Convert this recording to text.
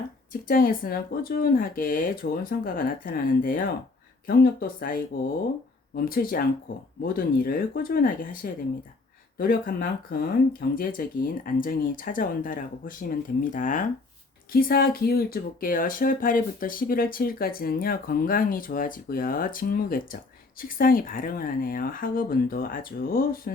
직장에서는 꾸준하게 좋은 성과가 나타나는데요. 경력도 쌓이고 멈추지 않고 모든 일을 꾸준하게 하셔야 됩니다. 노력한 만큼 경제적인 안정이 찾아온다라고 보시면 됩니다. 기사 기유일주 볼게요. 10월 8일부터 11월 7일까지는요. 건강이 좋아지고요. 직무개척, 식상이 발흥을 하네요. 학업운도 아주